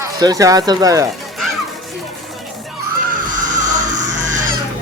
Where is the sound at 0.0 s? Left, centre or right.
Centre.